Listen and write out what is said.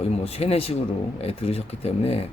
거의 뭐 세뇌식으로 들으셨기 때문에.